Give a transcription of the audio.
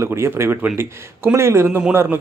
கூடிய பிரைவேட் வண்டி. குமுளியிலிருந்து மூணார் நோக்கி.